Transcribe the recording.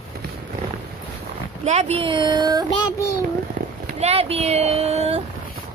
Love you! Baby. Love you!